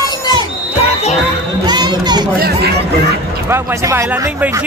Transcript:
Vâng, và như vậy là Ninh Bình.